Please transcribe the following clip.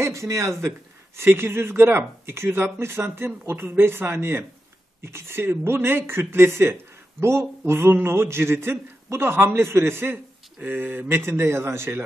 Hepsini yazdık. 800 gram, 260 santim, 35 saniye. İkisi, bu ne? Kütlesi. Bu uzunluğu ciritin. Bu da hamle süresi, metinde yazan şeyler.